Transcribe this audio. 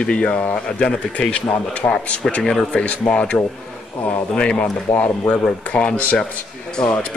The identification on the top, switching interface module, the name on the bottom, Railroad Concepts. It's